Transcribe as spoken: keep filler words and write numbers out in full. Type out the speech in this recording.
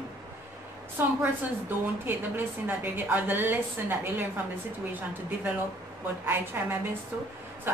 Some persons don't take the blessing that they get or the lesson that they learn from the situation to develop, but I try my best to. So.